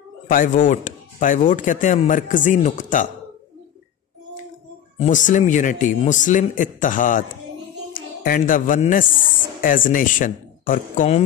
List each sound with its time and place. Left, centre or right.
0.3 s speech: left
4.9 s speech: left